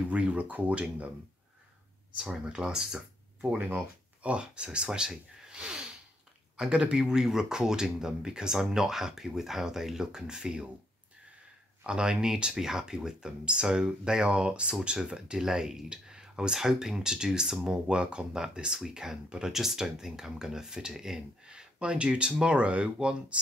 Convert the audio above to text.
Re-recording them. Sorry, my glasses are falling off. Oh, so sweaty. I'm going to be re-recording them because I'm not happy with how they look and feel. And I need to be happy with them. So they are sort of delayed. I was hoping to do some more work on that this weekend, but I just don't think I'm going to fit it in. Mind you, tomorrow, once